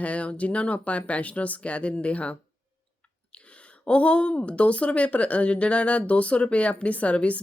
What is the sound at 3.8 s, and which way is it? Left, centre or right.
Speech, left.